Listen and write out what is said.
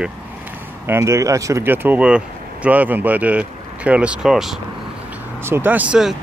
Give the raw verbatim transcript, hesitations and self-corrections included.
And they actually get over driven by the careless cars. So that's the.